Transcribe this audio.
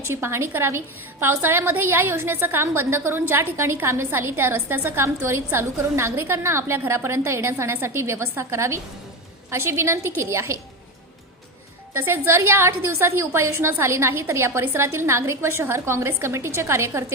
पाहणी करावी. पावसाळ्यामध्ये या योजनेचं काम बंद करून ज्या ठिकाणी कामे झाली त्या रस्त्याचं काम त्वरित चालू करून नागरिकांना आपल्या घरापर्यंत येण्या जाण्यासाठी व्यवस्था करावी, अशी विनंती केली आहे. तसेच जर या 8 दिवसात ही उपाययोजना झाली नाही तर या परिसरातील नागरिक व शहर काँग्रेस कमिटीचे कार्यकर्ते.